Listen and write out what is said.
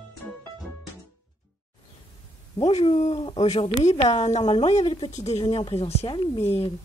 Bonjour, aujourd'hui, normalement il y avait le petit déjeuner en présentiel, mais